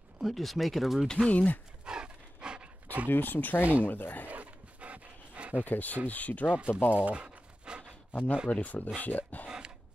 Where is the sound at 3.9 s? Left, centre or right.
Left.